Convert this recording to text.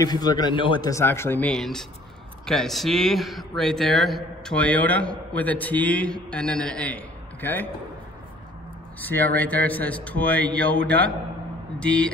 People are gonna know what this actually means. Okay, see right there, Toyota with a T and then an A, okay? See how right there it says Toyota, D-A.